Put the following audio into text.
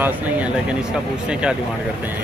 खास नहीं है, लेकिन इसका पूछते हैं क्या डिमांड करते हैं।